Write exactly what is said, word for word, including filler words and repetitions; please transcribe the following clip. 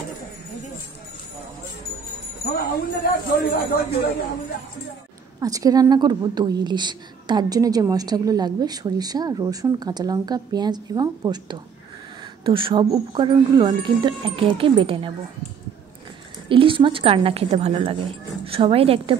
আজকে রান্না করব দই ইলিশ। তার জন্য যে মশলাগুলো লাগবে সরিষা, রসুন, কাঁচা লঙ্কা, পেঁয়াজ এবং পোস্ত। তো সব উপকরণগুলো আমি কিন্তু একে একে বেটে নেব। ইলিশ মাছ কার না খেতে ভালো লাগে? সবাইয়ের একটা।